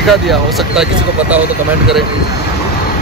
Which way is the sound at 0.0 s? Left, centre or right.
Centre.